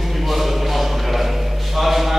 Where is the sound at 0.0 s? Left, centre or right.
Centre.